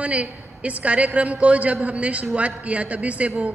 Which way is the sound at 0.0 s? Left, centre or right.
Right.